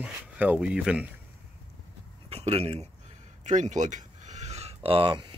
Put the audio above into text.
Hell, we even put a new drain plug.